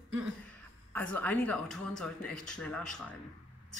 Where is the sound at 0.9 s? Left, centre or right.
Centre.